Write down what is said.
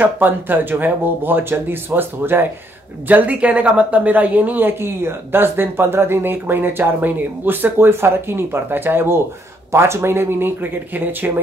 पंत जो है वो बहुत जल्दी स्वस्थ हो जाए। जल्दी कहने का मतलब मेरा ये नहीं है कि 10 दिन, 15 दिन, 1 महीने, 4 महीने, उससे कोई फर्क ही नहीं पड़ता, चाहे वो 5 महीने भी नहीं क्रिकेट खेले, 6 महीने।